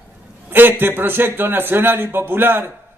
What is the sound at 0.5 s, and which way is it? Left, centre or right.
A man's voice, right.